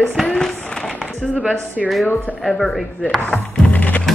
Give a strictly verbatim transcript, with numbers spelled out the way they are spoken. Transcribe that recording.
This is, this is the best cereal to ever exist.